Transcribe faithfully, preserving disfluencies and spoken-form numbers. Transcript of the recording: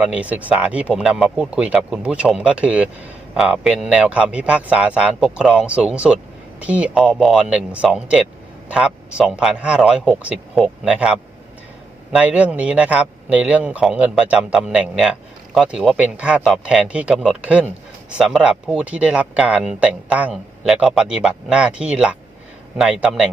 รณีศึกษาที่ผมนำมาพูดคุยกับคุณผู้ชมก็คือ เป็นแนวคำพิพากษาศาลปกครองสูงสุดที่อบหนึ่งสองเจ็ดทับสองพันห้าร้อยหกสิบหกนะครับ ในเรื่องนี้นะครับในเรื่องของเงินประจำตำแหน่งเนี่ยก็ถือว่าเป็นค่าตอบแทนที่กำหนดขึ้นสำหรับผู้ที่ได้รับการแต่งตั้งและก็ปฏิบัติหน้าที่หลัก ในตำแหน่ง